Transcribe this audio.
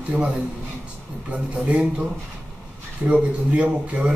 Tema del plan de talento, creo que tendríamos que haber